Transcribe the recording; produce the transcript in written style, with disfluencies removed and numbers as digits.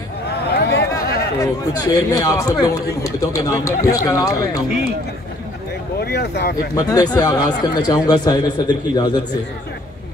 तो कुछ शेर मैं आप सब लोगों की मोहब्बतों के नाम पेश करना चाहता हूँ। एक मतले से आगाज़ करना चाहूँगा साहिब सदर की इजाज़त से।